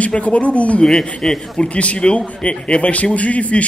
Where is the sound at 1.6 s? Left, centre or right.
Left.